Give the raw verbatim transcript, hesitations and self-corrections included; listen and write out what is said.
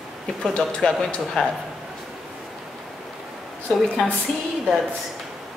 The product we are going to have. So we can see that.